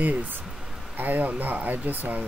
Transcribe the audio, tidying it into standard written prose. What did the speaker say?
Is I don't know. I just want.